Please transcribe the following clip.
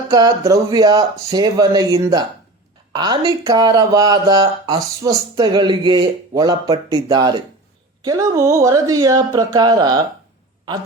ದ್ರವ್ಯ ಸೇವನೆಯಿಂದ ಹಾನಿಕಾರವಾದ ಅಸ್ವಸ್ಥತೆಗಳಿಗೆ ಒಳಪಟ್ಟಿದ್ದಾರೆ. ಕೆಲವು ವರದಿಯ ಪ್ರಕಾರ.